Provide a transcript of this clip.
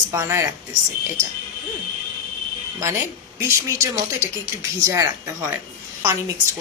বানায় রাখতেছে এটা। মানে 20 মিনিটের মতো এটাকে একটু ভিজায় রাখতে হয়, পানি মিক্স।